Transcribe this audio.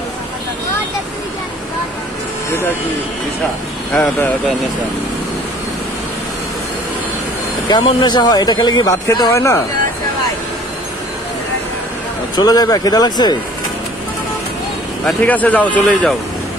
এটা কি নেশা? হ্যাঁ, এটা নেশা। কেমন নেশা হয়? এটা খেলে কি ভাত খেতে হয় না? চলে যাবে, খেতে লাগছে? হ্যাঁ ঠিক আছে, যাও, চলেই যাও।